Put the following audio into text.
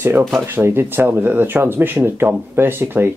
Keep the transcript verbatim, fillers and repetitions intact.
It up actually, he did tell me that the transmission had gone. Basically,